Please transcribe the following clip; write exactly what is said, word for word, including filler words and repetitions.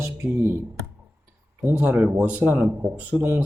다시피 동사를 was라는 복수 동사.